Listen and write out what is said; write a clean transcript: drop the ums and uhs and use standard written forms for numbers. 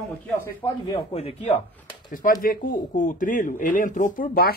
Aqui, ó, vocês podem ver uma coisa aqui, ó. Vocês podem ver que o trilho, ele entrou por baixo.